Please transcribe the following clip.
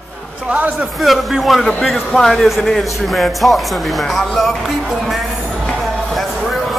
So how does it feel to be one of the biggest pioneers in the industry, man? Talk to me, man. I love people, man. That's real.